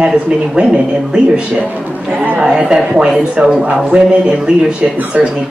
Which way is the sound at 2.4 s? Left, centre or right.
Centre.